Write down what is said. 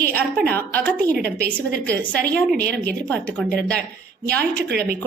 அர்ப்பணா அகத்தியனிடம் பேசுவதற்கு சரியான நேரம் எதிர்பார்த்து கொண்டிருந்தாள். ஞாயிற்றுக்கிழமை.